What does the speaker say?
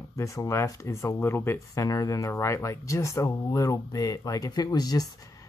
This left is a little bit thinner than the right, like just a little bit. Like if it was just